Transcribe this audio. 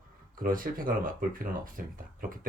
그런 실패감을 맛볼 필요는 없습니다. 그렇기